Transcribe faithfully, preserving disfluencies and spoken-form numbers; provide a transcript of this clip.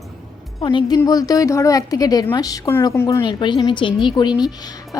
অনেক দিন বলতে ওই ধরো এক থেকে দেড় মাস কোনো রকম কোনো নেল পালিশ আমি চেঞ্জই করিনি।